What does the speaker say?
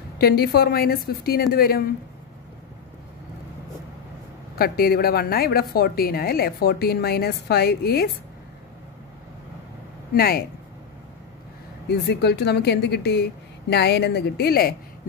24 minus 15 എന്ത് വരും? Cut ചെയ്ത് ഇവിടെ 1 ആയി, ഇവിടെ 14 ആയി അല്ലേ? 14 minus 5 is 9 is equal to നമുക്ക് എന്ത് കിട്ടി? 9 എന്ന് കിട്ടി അല്ലേ?